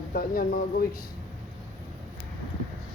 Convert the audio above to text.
Niyan mga gawiks.